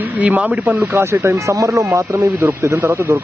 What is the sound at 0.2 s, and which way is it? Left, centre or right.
Speech, right.